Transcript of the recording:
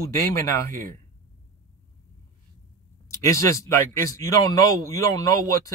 Demon out here. It's just like, you don't know what to